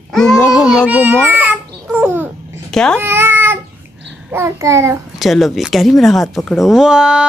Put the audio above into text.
घूमो घूमो घूमो। क्या करो? चलो भी कह रही मेरा हाथ पकड़ो। वाह।